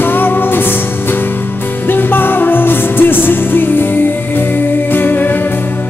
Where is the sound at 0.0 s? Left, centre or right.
Left.